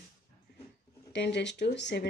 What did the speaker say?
10 raised to 7.